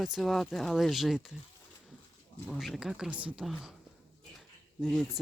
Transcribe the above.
Працювати, але й жити. Боже, яка красота. Дивіться.